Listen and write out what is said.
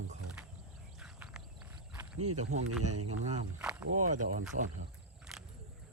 เขา นี่แต่ห่วงใหญ่ๆงามๆโอ้ยแต่อ่อนซ่อนครับ